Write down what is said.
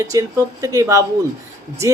প্রত্যেকেই ভাবুন যে।